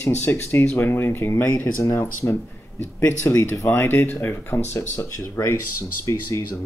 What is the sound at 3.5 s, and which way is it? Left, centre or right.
Speech, left.